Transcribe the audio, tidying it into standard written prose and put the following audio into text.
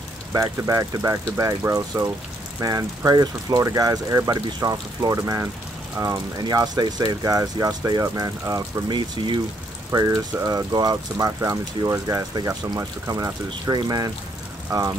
Back to back to back to back, bro. So, man, prayers for Florida, guys. Everybody be strong for Florida, man. And y'all stay safe, guys. Y'all stay up, man. From me to you, prayers go out to my family, to yours, guys. Thank y'all so much for coming out to the stream, man.